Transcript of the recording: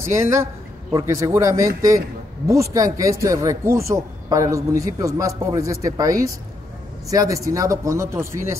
Hacienda, porque seguramente buscan que este recurso para los municipios más pobres de este país sea destinado con otros fines.